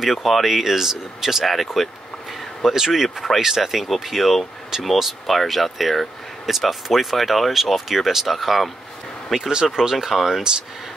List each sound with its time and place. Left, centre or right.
0.0 s speech: centre
9.3 s speech: centre